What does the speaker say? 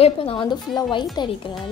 இப்போ நான் வந்து ஃபுல்லாக ஒயிட் அடிக்கிறேன்.